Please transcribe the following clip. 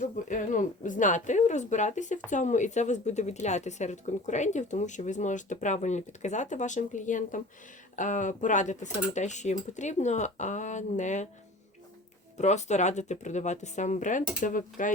Ну, знати, розбиратися в цьому, і це вас буде виділяти серед конкурентів, тому що ви зможете правильно підказати вашим клієнтам, порадити саме те, що їм потрібно, а не просто радити продавати сам бренд. Це викликає.